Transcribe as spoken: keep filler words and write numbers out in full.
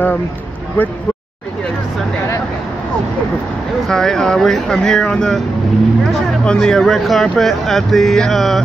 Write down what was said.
Um, what, what hi, uh, we, I'm here on the on the uh, red carpet at the uh,